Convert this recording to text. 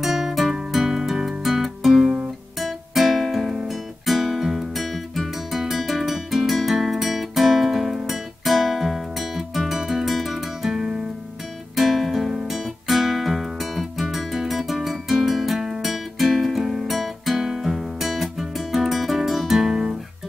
(no speech)